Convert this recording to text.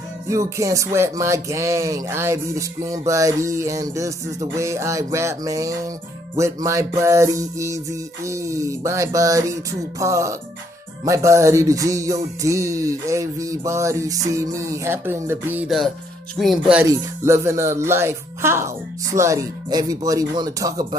You can't sweat my gang. I be the screen buddy, and this is the way I rap, man. With my buddy Eazy-E, my buddy Tupac, my buddy the G.O.D. Everybody see me happen to be the screen buddy, living a life, how slutty. Everybody wanna talk about.